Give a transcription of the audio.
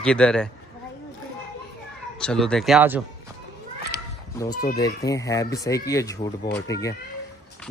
किधर है? चलो देखते हैं, आ जाओ दोस्तों, देखते हैं है भी सही कि ये झूठ बोल रही है।